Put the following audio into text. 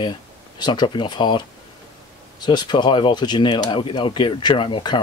It's not dropping off hard. So let's put high voltage in there, that will generate more current.